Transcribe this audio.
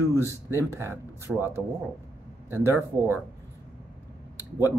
The impact throughout the world. And therefore, what